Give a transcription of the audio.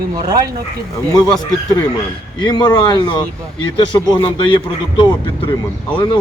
Ми морально підтримуємо. Ми вас підтримуємо. І морально, Спасибо. І те, що Бог нам дає продуктово, підтримуємо. Але на